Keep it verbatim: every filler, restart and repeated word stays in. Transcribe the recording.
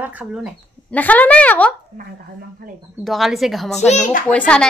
খাবলৈও নাই। নাখালে নাই আকৌ। গাহৰি মাংস লাগিব। দৰকাৰ দিছে গাহৰি মাংস, মোৰ পইচা নাই।